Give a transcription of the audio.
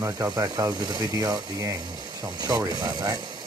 I go back over the video at the end, so I'm sorry about that.